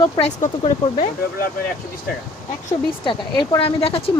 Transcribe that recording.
Price কত করে পড়বে? ওটা হলো আপনার 120 টাকা। 120 টাকা। এরপর আমি দেখাচ্ছি।